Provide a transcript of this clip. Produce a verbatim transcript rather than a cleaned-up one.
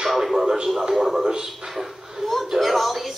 Charlie Brothers and not Warner Brothers. Look at all these.